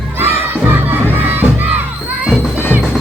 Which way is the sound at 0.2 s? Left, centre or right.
Right.